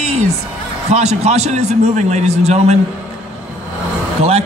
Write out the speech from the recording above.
Caution, caution isn't moving, ladies and gentlemen. Galactic.